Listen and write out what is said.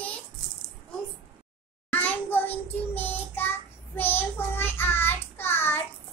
I'm going to make a frame for my art card.